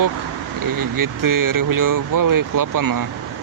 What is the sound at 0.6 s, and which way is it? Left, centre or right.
Speech, right.